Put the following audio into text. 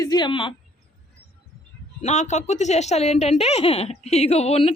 Easy అమ్మా. నా కక్కుర్తి చేష్టాలు ఏంటంటే ఇగో ఉన్న.